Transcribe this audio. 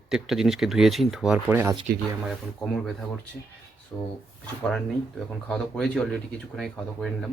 প্রত্যেকটা জিনিসকে ধুয়েছি, ধোয়ার পরে আজকে গিয়ে আমার এখন কোমর ব্যথা করছে। সো কিছু করার নেই। তো এখন খাওয়া দাওয়া করেছি অলরেডি, কিছুক্ষণ আগে খাওয়া দাওয়া করে নিলাম।